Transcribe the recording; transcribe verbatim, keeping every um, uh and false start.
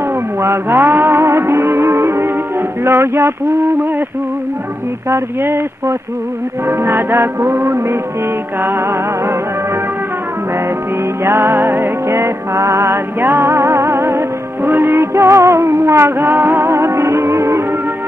Μου αγάπη, λόγια που μεθούν, οι καρδιές ποθούν να τα ακούν μυστικά. Με φιλιά και χάδια, γλυκιά μου αγάπη.